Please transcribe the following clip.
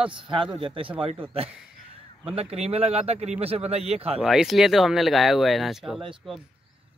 सफेद हो जाता है, इसे वाइट होता है। बंदा क्रीमें लगाता है, क्रीमें से बंदा ये खा लेता। इसलिए तो हमने लगाया हुआ है ना इसको। इसको।